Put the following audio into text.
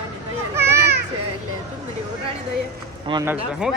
તૈયારી કરે જ છે એટલે ચુંદડી ઓઢાડી દઈએ. અમાર નક્ષભાઈ શું?